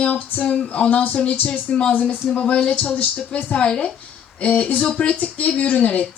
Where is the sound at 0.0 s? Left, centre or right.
Left.